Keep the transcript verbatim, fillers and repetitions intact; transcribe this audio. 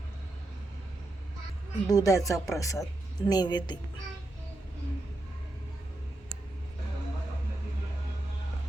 दुधाचा प्रसाद नैवेद्य.